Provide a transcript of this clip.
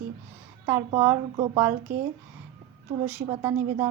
তারপর গোপালকে তুলসী পাতা নিবেদন।